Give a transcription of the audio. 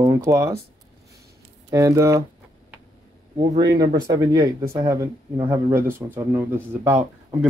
Boneclaws. And Wolverine number 78. This I haven't, you know, haven't read this one, so I don't know what this is about.